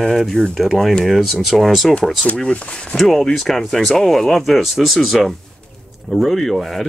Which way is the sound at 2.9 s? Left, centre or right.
Centre.